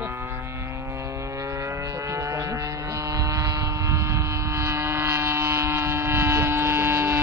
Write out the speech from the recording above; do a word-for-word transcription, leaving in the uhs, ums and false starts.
fourteen o'clock. Yeah, so.